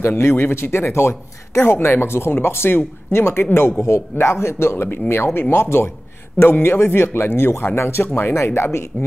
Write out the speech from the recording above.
Cần lưu ý về chi tiết này thôi. Cái hộp này mặc dù không được bóc seal nhưng mà cái đầu của hộp đã có hiện tượng là bị méo, bị móp rồi. Đồng nghĩa với việc là nhiều khả năng chiếc máy này đã bị.